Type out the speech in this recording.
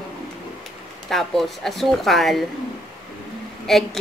Tapos, asukal, egg.